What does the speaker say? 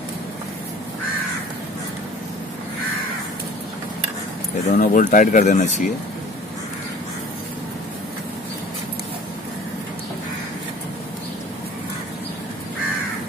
ये दोनों bolt tight कर देना चाहिए।